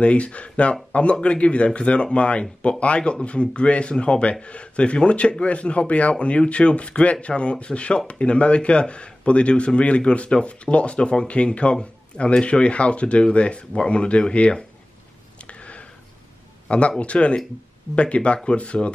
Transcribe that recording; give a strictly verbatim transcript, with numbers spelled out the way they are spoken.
These. Now, I'm not going to give you them because they're not mine, but I got them from Grayson Hobby. So if you want to check Grayson Hobby out on YouTube, it's a great channel. It's a shop in America, but they do some really good stuff, a lot of stuff on King Kong, and they show you how to do this, what I'm going to do here. And that will turn it, make it backwards so